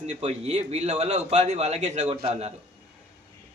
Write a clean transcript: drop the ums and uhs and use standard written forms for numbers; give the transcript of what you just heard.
పోయి వీళ్ళ వల్ల ఉపాధి వాళ్ళకే చెడగొడతా ఉన్నారు.